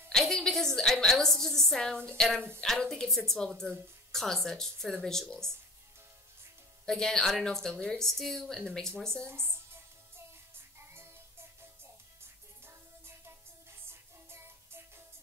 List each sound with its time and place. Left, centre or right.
0.1 s a sound: centre
0.7 s a woman's voice: centre
6.9 s a woman's voice: centre
9.3 s music: right
12.6 s music: right